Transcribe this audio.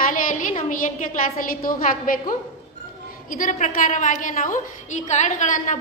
ಶಾಲೆಯಲ್ಲಿ ನಮ್ಮ ENK ಕ್ಲಾಸಲ್ಲಿ ತೂಗು ಹಾಕಬೇಕು. ಇದರ ಪ್ರಕಾರವಾಗಿ ನಾವು ಈ ಕಾರ್ಡ್ಗಳನ್ನು.